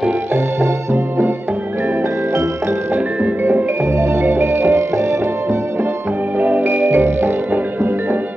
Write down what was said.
(no speech)